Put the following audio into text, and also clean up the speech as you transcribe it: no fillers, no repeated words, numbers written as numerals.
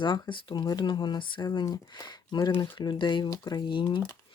Захисту мирного населення, мирних людей в Україні.